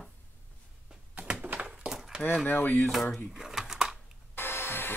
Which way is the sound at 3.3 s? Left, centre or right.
Centre.